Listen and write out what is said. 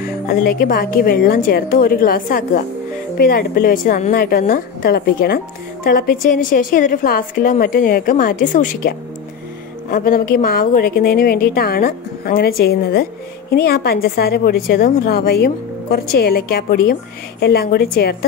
അതിലേക്ക് ബാക്കി വെള്ളം ചേർത്ത് ഒരു ഗ്ലാസ് ആക്കുക. അപ്പോൾ ഇത് അടുപ്പിൽ വെച്ച് നന്നായിട്ടൊന്ന് തിളപ്പിക്കണം. തിളപ്പിച്ചതിന് ശേഷം ഇതൊരു ഫ്ലാസ്കിലോ മറ്റോ നിങ്ങൾക്ക് മാറ്റി സൂക്ഷിക്കാം. അപ്പോൾ നമുക്ക് ഈ മാവ് കുഴയ്ക്കുന്നതിന് വേണ്ടിയിട്ടാണ് അങ്ങനെ ചെയ്യുന്നത്. ഇനി ആ പഞ്ചസാര പൊടിച്ചതും റവയും കുറച്ച് ഏലക്കാപ്പൊടിയും എല്ലാം കൂടി ചേർത്ത്